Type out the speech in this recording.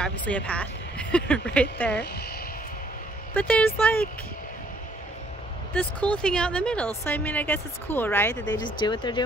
Obviously a path right there. But there's like this cool thing out in the middle. So I mean, I guess it's cool, right? That they just do what they're doing.